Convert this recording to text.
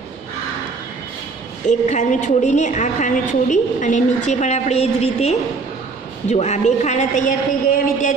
એક ખાનું છોડીને આ ખાનું છોડી અને નીચે પણ આપણે એ જ રીતે, જો આ બે ખાના તૈયાર થઈ ગયા વિદ્યાર્થી.